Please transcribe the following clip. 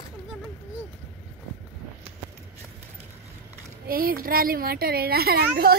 एक ट्राली मटर है।